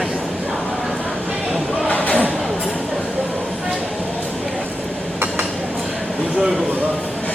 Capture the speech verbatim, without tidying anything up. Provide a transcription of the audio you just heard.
맛있어.